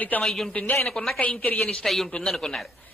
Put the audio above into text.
ఫలితం అయి ఉంటుంది, ఆయనకున్న కైంకర్యనిష్ట అయి ఉంటుంది అనుకున్నారు.